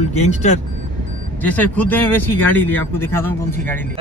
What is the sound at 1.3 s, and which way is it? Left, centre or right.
Speech, centre.